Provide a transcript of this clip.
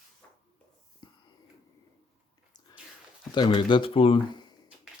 Tak mówię, Deadpool.